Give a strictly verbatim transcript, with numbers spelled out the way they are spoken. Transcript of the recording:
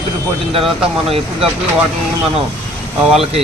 Fourteen తర్వాత మనం ఎప్పటికప్పుడు హోటల్ని మనం వాళ్ళకి.